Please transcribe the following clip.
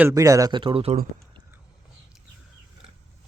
પીડા રાખે થોડું થોડું.